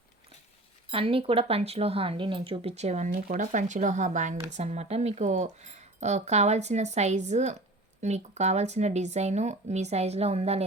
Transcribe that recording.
అన్నీ కూడా పంచలోహ అండి. నేను చూపించేవన్నీ కూడా పంచలోహ బ్యాంగిల్స్ అనమాట. మీకు కావాల్సిన సైజు, మీకు కావాల్సిన డిజైను మీ సైజులో ఉందా.